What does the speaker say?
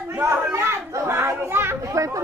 Ikwento.